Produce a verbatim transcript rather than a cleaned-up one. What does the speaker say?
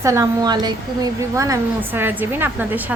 আসসালামু আলাইকুম এভরিওয়ান, আমি মুসাররাত জাবিন আপনাদের সাথে।